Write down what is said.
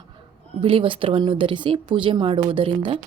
ಬಿಳಿ ವಸ್ತ್ರವನ್ನು ಧರಿಸಿ ಪೂಜೆ ಮಾಡುವುದರಿಂದ.